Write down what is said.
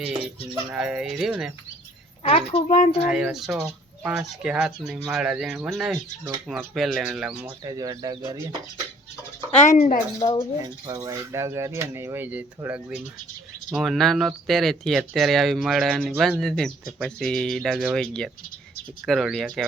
એ રહ્યું ને. આખું બાંધવાનું. આ 105 કે 7ની માળા જેને બનાવી ટૂંકમાં પેલે એટલે મોટે જેવા ડાગા રહ્યા. આન બાદ બહુ હે. એન પર ડાગા રહ્યા ને એ વહી જાય થોડાક દીમાં. હું નાનો હતો ત્યારે થયા, ત્યારે આવી માળા એની બાંધી હતી ને તો પછી ડાગા વહી ગયા. કરોડિયા કહેવાય.